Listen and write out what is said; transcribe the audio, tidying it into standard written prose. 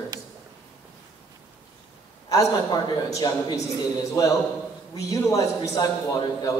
As my partner Thiago previously stated as well, we utilize recycled water that